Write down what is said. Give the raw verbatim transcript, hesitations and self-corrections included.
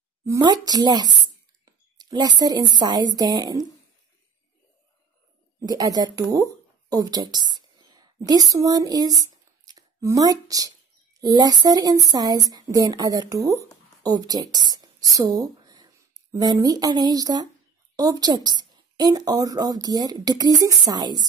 much less, lesser in size than the other two objects. This one is much lesser in size than other two objects. So when we arrange the objects in order of their decreasing size,